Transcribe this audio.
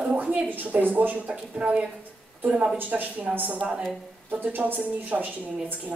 Ruchniewicz tutaj zgłosił taki projekt, który ma być też finansowany, dotyczący mniejszości niemieckiej.